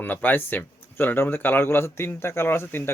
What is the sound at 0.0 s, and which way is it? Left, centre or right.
Speech, left.